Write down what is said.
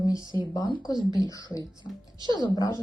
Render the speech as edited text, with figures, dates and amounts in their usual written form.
Комісії банку збільшується, що зображено.